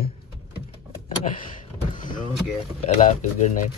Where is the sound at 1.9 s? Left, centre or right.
Left.